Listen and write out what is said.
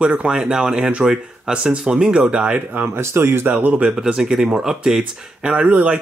Twitter client now on Android since Flamingo died. I still use that a little bit, but doesn't get any more updates. And I really like